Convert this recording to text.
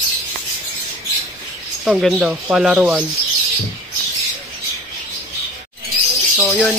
Ito, ang ganda, oh, palaruan. So, yun.